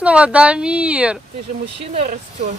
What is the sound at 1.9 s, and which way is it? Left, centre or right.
Speech, right.